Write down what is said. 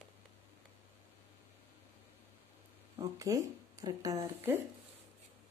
Okay, கரெக்டாக தான் இருக்குது.